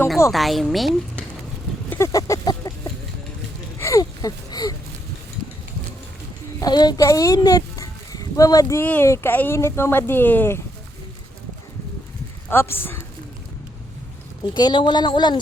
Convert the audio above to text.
Ng timing. Ayun, kainit. Mama D, kainit, Mama D. Ops. Kung kailan wala ng ulan,